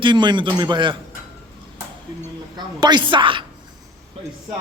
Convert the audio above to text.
3 महिने तुम्ही भैया. 3 महिने काम. पैसा. पैसा.